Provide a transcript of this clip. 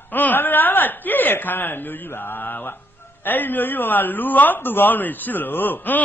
အမှန်တမ်းက ကြည့်ရခံရတဲ့မြို့ကြီးပါကွ။ အဲ့ဒီမြို့ကြီးပေါ်မှာ လူကောင်းသူကောင်းတွေရှိသလို။